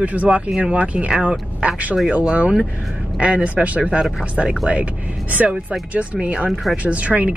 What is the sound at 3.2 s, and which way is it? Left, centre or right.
Speech, right.